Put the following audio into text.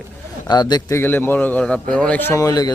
দেখতে গেলে মনে করেন আপনার অনেক সময় লেগে।